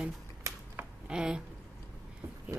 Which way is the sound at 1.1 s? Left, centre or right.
Centre.